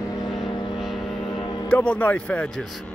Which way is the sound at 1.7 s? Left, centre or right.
Centre.